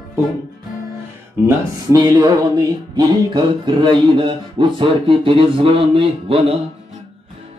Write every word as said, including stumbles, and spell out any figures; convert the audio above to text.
Пум. Нас мільйони, велика країна, у церкві перезвони вона.